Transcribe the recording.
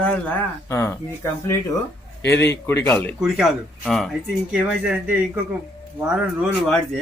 ఇది కంప్లీట్. ఏది కుడికాల్ది? కుడికాలు. అయితే ఇంకేమైతుందంటే ఇంకొక వారం రోజులు వాడితే.